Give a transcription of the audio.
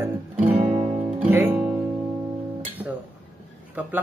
Okay? So, ipa-pluck.